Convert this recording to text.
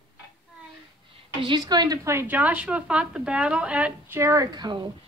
And she's going to play Joshua Fought the Battle at Jericho.